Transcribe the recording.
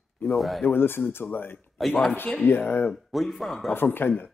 You know, they were listening to like. Are you African? Yeah, I am. Where are you from, bro? I'm from Kenya.